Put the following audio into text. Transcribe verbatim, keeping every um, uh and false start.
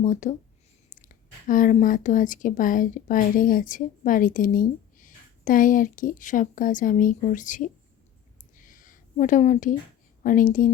মতো। আর মা তো আজকে বাইরে বাইরে গেছে, বাড়িতে নেই, তাই আর কি সব কাজ আমিই করছি। মোটামুটি অনেক দিন।